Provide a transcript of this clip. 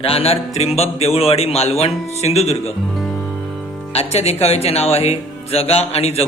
राहणार त्रिंबक देऊळवाडी, मालवण, सिंधुदुर्ग. आजच्या देखाव्याचे नाव आहे जगा आणि जगू.